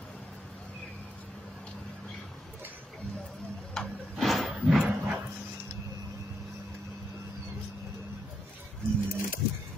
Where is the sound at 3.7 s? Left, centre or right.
Centre.